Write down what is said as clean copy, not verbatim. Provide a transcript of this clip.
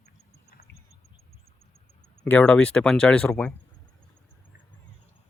घेवडा 20 ते 45 रुपये.